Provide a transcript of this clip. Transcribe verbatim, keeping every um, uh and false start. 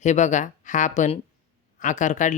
हे बघा, हा आपण आकार काढ.